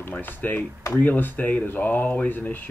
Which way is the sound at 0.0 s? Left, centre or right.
Left.